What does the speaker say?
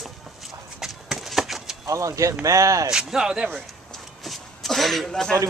Along get mad. No, never. It's only.